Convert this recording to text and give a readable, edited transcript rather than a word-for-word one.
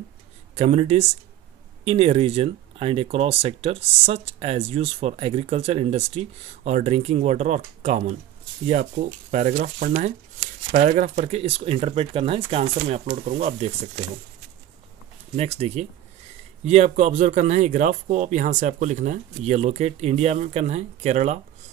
Communities in a region and across sector such as use for agriculture, industry और drinking water are common. ये आपको paragraph पढ़ना है, paragraph पढ़ के इसको इंटरप्रेट करना है। इसका आंसर मैं अपलोड करूंगा, आप देख सकते हो। नेक्स्ट देखिए, ये आपको ऑब्जर्व करना है, ग्राफ को आप यहाँ से आपको लिखना है। ये लोकेट इंडिया में करना है, केरला।